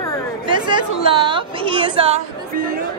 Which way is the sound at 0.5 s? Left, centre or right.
Centre.